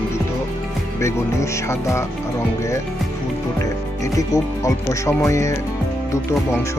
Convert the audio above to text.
বেগুনি সাদা রঙে ফুল ফোটে। এটি খুব অল্প সময়ে দ্রুত বংশ।